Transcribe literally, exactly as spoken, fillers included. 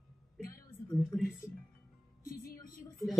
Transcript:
ガロウ族を下し、鬼人を庇護する。